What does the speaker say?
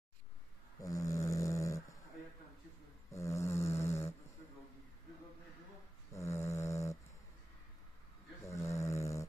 A jak tam ciepłe wygodnie było? Gdzie?